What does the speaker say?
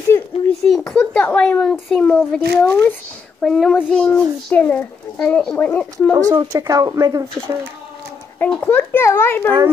You see, click that like button to see more videos when Noah's eating his dinner and when it's Also check out Megan Fisher. And click that like button.